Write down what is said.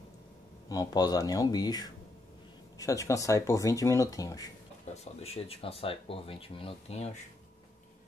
Não pousar nenhum bicho. Deixa descansar aí por 20 minutinhos. Pessoal, deixei descansar aí por 20 minutinhos.